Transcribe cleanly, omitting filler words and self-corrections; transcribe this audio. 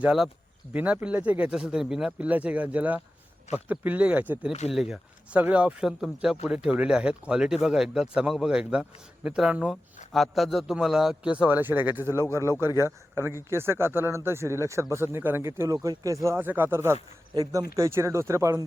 ज्याला बिना पिल्ल्याचे घ्यायचे असेल त्यांनी बिना पिल्ल्याचे घ्या, ज्याला फक्त पिल्ले घ्यायचे त्यांनी पिल्ले घ्या. सगळे ऑप्शन तुमच्या पुढे ठेवलेले आहेत. क्वालिटी बघा एकदा, चमक बघा एकदा. मित्रांनो, आता जर तुम्हाला केसवाल्या शेळ्या घ्यायच्या असेल, लवकर लवकर घ्या, कारण की केस कातरल्यानंतर शेळी लक्षात बसत नाही, कारण की ते लोक केस असे कातरतात, एकदम कैचीने डोसरे पाडून.